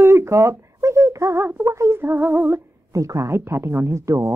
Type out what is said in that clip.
Wake up! Wake up, Wise Owl, they cried, tapping on his door.